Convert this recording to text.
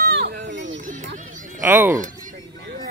And then you can knock it. Oh.